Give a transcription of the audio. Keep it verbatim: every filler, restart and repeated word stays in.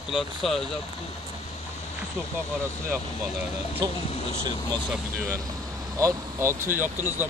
Sadece bu iki sokak arasını yapın bana yani. Çok şey masraf gidiyor yani. Altı yaptığınızda.